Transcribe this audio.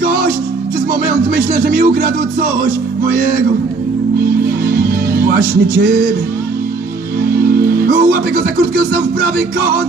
Gość, przez moment myślę, że mi ukradł coś mojego. Właśnie ciebie. Łapię go za kurtkę sam w prawy kąt.